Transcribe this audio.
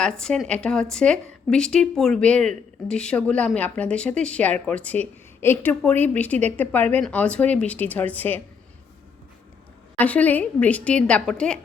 পাচ্ছেন এটা হচ্ছে বৃষ্টির পূর্বের দৃশ্যগুলো আমি আপনাদের সাথে শেয়ার করছি। একটু পরেই বৃষ্টি দেখতে পারবেন, অঝরে বৃষ্টি ঝরছে। আসলে বৃষ্টির দাপটে।